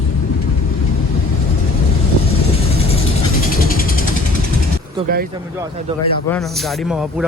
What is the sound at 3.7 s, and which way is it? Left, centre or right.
Vehicle, left.